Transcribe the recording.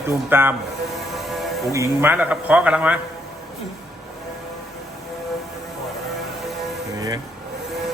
ตูมตาม อุ๋งอิงมาแล้วครับคอกำลังมา นี่